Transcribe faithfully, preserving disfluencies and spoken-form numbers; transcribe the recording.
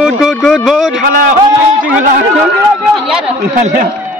Good good good.